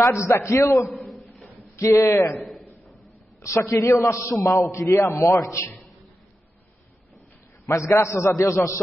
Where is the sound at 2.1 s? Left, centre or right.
Left.